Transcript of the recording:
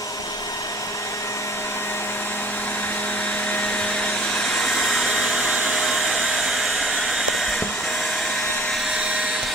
(no speech)